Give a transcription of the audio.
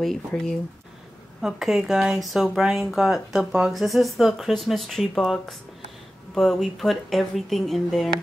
Wait for you. Okay guys, so Brian got the box. This is the Christmas tree box, but we put everything in there.